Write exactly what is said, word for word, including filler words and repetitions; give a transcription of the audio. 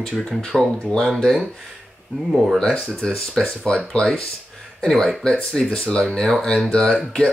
To a controlled landing, more or less at a specified place. Anyway, let's leave this alone now and uh, get